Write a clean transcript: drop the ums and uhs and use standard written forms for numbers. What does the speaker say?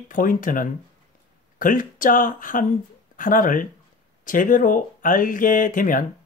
포인트는 글자 하나를 제대로 알게 되면.